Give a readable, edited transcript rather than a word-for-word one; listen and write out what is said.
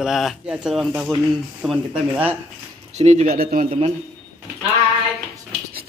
Setelah acara ulang tahun teman kita Mila. Sini juga ada teman-teman. Hai.